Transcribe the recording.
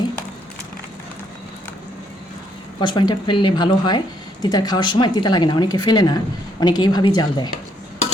কষপানিটা ফেললে ভালো হয়, তিতা খাওয়ার সময় তিতা লাগে না। অনেকে ফেলে না, অনেকে এইভাবেই জাল দেয়।